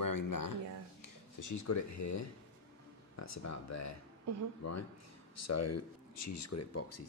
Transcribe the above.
Wearing that. Yeah. So she's got it here. That's about there, right? So she's got it boxy.